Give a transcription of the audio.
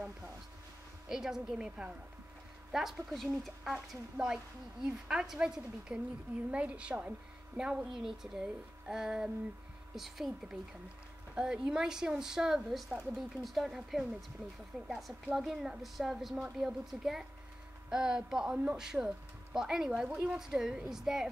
Run past. It doesn't give me a power up. That's because you need to active, like, you've activated the beacon, you've made it shine. Now what you need to do is feed the beacon. You may see on servers that the beacons don't have pyramids beneath. I think that's a plugin that the servers might be able to get, but I'm not sure. But anyway, what you want to do is there.